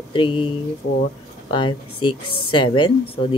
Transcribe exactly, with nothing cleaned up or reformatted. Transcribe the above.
three, four, five, six, seven. So,